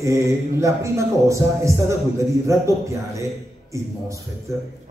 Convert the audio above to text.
La prima cosa è stata quella di raddoppiare il MOSFET.